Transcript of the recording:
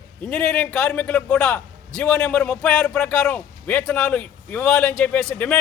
Engineering కార్మికులకు కూడా GO number 36 ప్రకారం వేతనాలు ఇవ్వాలని చెప్పేసి డిమాండ్.